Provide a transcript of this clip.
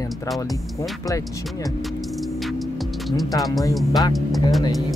Central ali completinha, num tamanho bacana aí.